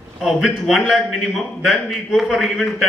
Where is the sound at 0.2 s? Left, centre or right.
Centre.